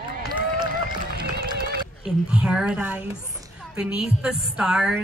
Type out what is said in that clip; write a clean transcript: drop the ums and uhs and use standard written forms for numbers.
In paradise, beneath the stars.